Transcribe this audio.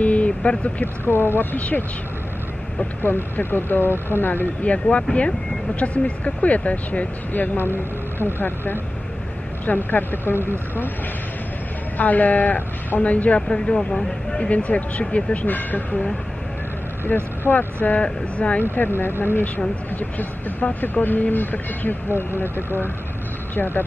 I bardzo kiepsko łapie sieć, odkąd tego dokonali. I jak łapię, bo czasem mi wskakuje ta sieć, jak mam tą kartę, czy tam kartę kolumbijską, ale ona nie działa prawidłowo i więcej jak 3G też nie wskakuje. I teraz płacę za internet na miesiąc, gdzie przez 2 tygodnie nie mam praktycznie w ogóle tego dziada.